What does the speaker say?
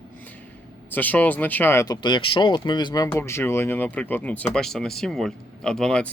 Це що означає? Тобто, якщо от ми візьмемо блок живлення, наприклад, ну це, бачите, на 7 вольт, а 12.